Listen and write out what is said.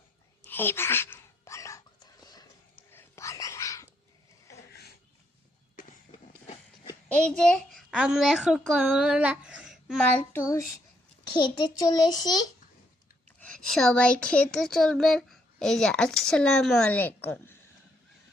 এই যে আমরা এখন করলা মালটুস খেতে চলেছি, সবাই খেতে চলবেন। এই যে আসসালামু আলাইকুম।